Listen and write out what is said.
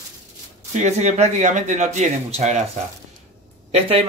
Fíjense que prácticamente no tiene mucha grasa. Esta misma